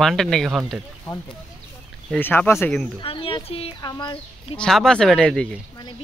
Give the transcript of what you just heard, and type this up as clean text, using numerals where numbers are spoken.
Wanted নাকি haunted? এই সাপ আছে কিন্তু। আমি আছি আমার সাপ আছে বেটা এদিকে।